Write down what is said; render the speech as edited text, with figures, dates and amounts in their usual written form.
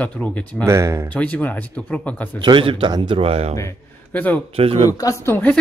다 들어오겠지만 네. 저희 집은 아직도 프로판 가스를 쓰거든요. 저희 집도 안 들어와요. 네. 그래서 저희 집은 그 가스통 회색.